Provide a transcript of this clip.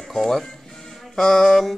Call it.